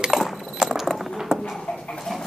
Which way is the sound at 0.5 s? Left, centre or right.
Centre.